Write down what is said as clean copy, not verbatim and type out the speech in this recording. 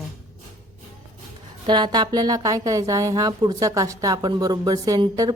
तर आता आपल्याला काय करायचं आहे, हा पुढचा काष्टा आपण बरोबर सेंटर.